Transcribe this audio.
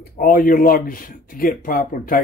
All your lugs to get proper tight.